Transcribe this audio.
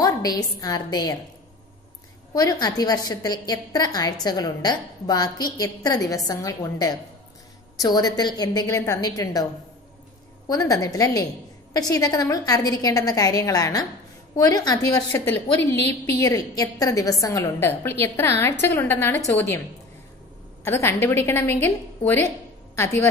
Days are there? ഒരു അധിവർഷത്തിൽ എത്ര ആഴ്ചകളുണ്ട്? ബാക്കി എത്ര ദിവസങ്ങൾ ഉണ്ട്? ചോദ്യത്തിൽ എന്തെങ്കിലും തന്നിട്ടുണ്ടോ? ഒന്നും തന്നിട്ടില്ലല്ലേ? പക്ഷെ ഇതൊക്കെ നമ്മൾ അറിഞ്ഞിരിക്കേണ്ടുന്ന കാര്യങ്ങളാണ്. ഒരു അധിവർഷത്തിൽ, ഒരു ലീപ്പ് ഇയറിൽ എത്ര ദിവസങ്ങളുണ്ട്? അപ്പോൾ എത്ര ആഴ്ചകളുണ്ടെന്നാണ് ചോദ്യം. അത് കണ്ടുപിടിക്കണമെങ്കിൽ ഒരു അധിവർഷ